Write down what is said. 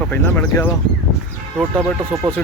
پہلاں مل گیا وا۔ Rotavator super.